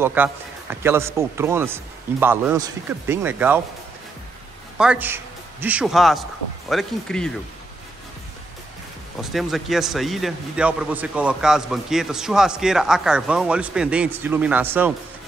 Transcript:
Colocar aquelas poltronas em balanço, fica bem legal. Parte de churrasco, olha que incrível. Nós temos aqui essa ilha, ideal para você colocar as banquetas, churrasqueira a carvão, olha os pendentes de iluminação.